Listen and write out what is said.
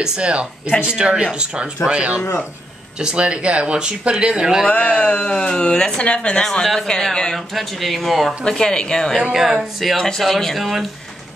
Itself. If you stir it, it just turns brown. Just let it go. Once you put it in there, let it go. Whoa, that's enough in that one. Look at it go. Don't touch it anymore. Look at it go. Let it go. See all the colors going?